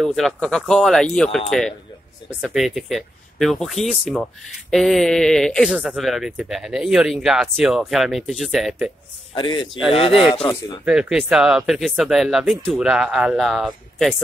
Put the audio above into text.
Bevuto la Coca-Cola io perché sapete che bevo pochissimo e sono stato veramente bene. Io ringrazio chiaramente Giuseppe. Arrivederci, alla prossima. Per questa bella avventura alla festa.